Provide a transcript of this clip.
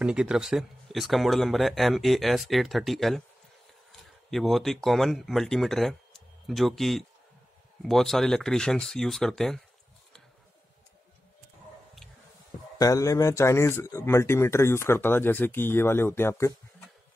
Company की तरफ से। इसका मॉडल नंबर है MAS830L। ये बहुत ही कॉमन मल्टीमीटर है जो कि बहुत सारे इलेक्ट्रीशियंस यूज़ करते हैं। पहले मैं Chinese multimeter use करता था, जैसे कि ये वाले होते हैं आपके।